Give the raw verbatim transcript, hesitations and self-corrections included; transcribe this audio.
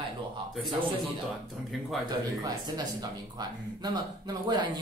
脉络哈，对，非常顺利的。短短平快，短平快，真的是短平快。嗯。那么，那么未来你。